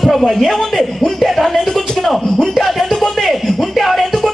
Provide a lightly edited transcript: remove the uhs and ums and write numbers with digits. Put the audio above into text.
ప్రభు ఏముంది? ఉంటే దాన్ని ఎందుకు ఉంచుకున్నావు? ఉంటే అది ఎందుకు ఉంది? ఉంటే ఆడు ఎందుకు?